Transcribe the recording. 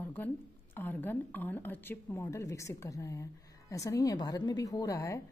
Organ on a chip model विकसित कर रहे हैं। ऐसा नहीं है, भारत में भी हो रहा है।